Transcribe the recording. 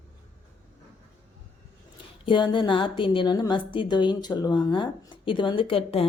இது வந்து north Indian வந்து மஸ்தி தொயின்னு சொல்லுவாங்க. இது வந்து.